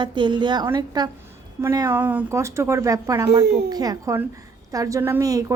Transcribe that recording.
তেল দেওয়া অনেকটা মানে কষ্টকর ব্যাপার আমার পক্ষে এখন। তার জন্য আমি এই।